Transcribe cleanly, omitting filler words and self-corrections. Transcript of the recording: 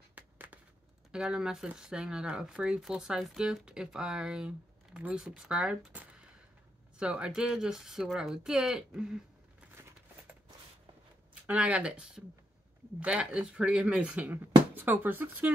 I got a message saying I got a free full-size gift if I resubscribed. So I did, just to see what I would get. And I got this. That is pretty amazing. So for 16.